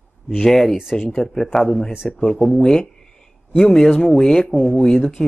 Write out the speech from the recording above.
gere, seja interpretado no receptor como um E, e o mesmo E com o ruído que